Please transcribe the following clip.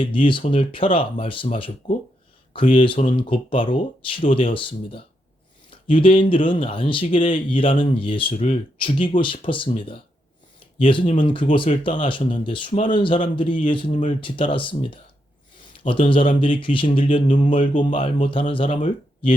네 손을 펴라 말씀하셨고 그의 손은 곧바로 치료되었습니다. 유대인들은 안식일에 일하는 예수를 죽이고 싶었습니다. 예수님은 그곳을 떠나셨는데 수많은 사람들이 예수님을 뒤따랐습니다. 어떤 사람들이 귀신 들려 눈 멀고 말 못하는 사람을